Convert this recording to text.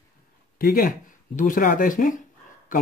ठीक है। दूसरा आता है इसमें।